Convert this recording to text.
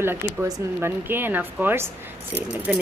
Lucky person बन के। End of course sale में।